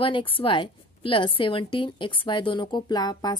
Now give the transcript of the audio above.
1xy plus 17xy दोनों को पास।